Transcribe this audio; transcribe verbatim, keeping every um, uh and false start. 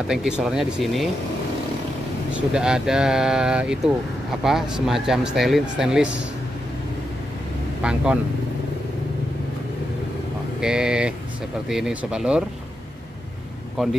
Tangki solarnya di sini sudah ada itu apa semacam stainless stainless pangkon. Oke, seperti ini Sobat Lur. Kondisi.